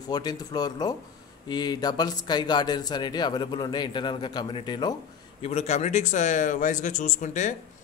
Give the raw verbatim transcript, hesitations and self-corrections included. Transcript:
Fourteenth ఫ్లోర్లో ఈ double sky gardens అనేవి అవైలబుల్ ఉన్నాయి ఇంటర్నల్గా కమ్యూనిటీలో. ఇప్పుడు కమ్యూనిటీస్ వైజ్గా చూసుకుంటే.